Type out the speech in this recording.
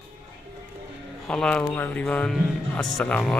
Hello everyone, Assalamu.